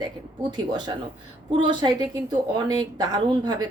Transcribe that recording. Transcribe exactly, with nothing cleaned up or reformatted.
দেখেন পুঁথি বসানো, পুরো শাড়িটা কিন্তু অনেক দারুণভাবে।